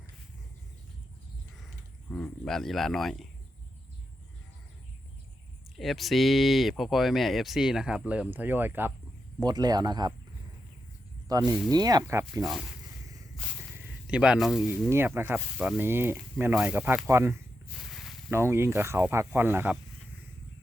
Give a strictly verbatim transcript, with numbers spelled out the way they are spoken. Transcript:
อืมบ้านอีหลาน้อย FC พ่อพ่อแม่ FC นะครับ เริ่มทยอยกลับหมดแล้วนะครับ ตอนนี้เงียบครับพี่น้อง ที่บ้านน้องอิงเงียบนะครับ ตอนนี้แม่หน่อยก็พักผ่อนน้องอิงกับเขาพักผ่อนแล้วครับ